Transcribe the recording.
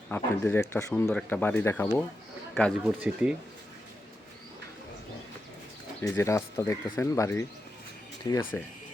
আপনাদের একটা সুন্দর একটা বাড়ি দেখাবো, গাজীপুর সিটি। এই যে রাস্তা দেখতেছেন বাড়ি, ঠিক আছে।